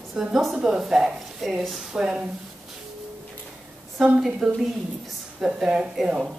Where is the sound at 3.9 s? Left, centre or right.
Centre.